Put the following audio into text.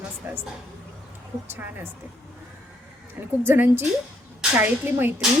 मस्त असते, खूप छान असते आणि खूप जणांची शाळेतली मैत्री.